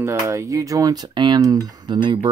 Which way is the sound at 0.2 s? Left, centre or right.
Right.